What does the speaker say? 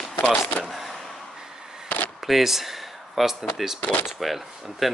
Fasten. Please fasten these bolts well, and then